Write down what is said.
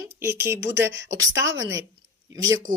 Який буде обставини, в яку.